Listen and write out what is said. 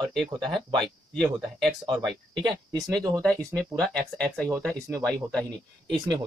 और एक होता है वाई, ये होता है एक्स और वाई, ठीक है। इसमें जो होता है इसमें पूरा एक्स एक्स ही होता है, इसमें वाई होता ही नहीं, इसमें होता।